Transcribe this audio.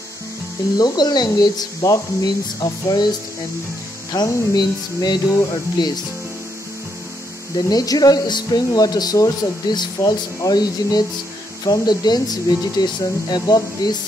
In local language, Bak means a forest and Thang means meadow or place. The natural spring water source of this falls originates from the dense vegetation above this